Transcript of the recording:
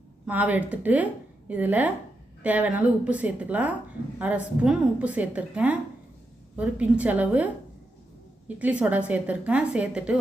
மாவை எடுத்துகிட்டு இதில் தேவையான அளவு உப்பு சேர்த்துக்கலாம். அரை ஸ்பூன் உப்பு சேர்த்துருக்கேன். ஒரு பிஞ்ச் அளவு இட்லி சோடா சேர்த்துருக்கேன். சேர்த்துட்டு.